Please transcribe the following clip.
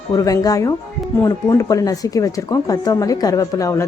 ஒரு வெங்காயம், 3 பூண்டு பல்லு நசுக்கி வச்சுருக்கோம், கொத்தமல்லி, கருவேப்பிலை, அவ்வளோ.